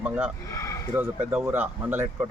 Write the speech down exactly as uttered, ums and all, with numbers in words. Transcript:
సందర్భంగా ఈరోజు పెద్ద ఊర మండల హెడ్ క్వార్టర్.